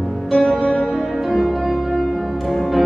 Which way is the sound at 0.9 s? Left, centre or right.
Centre.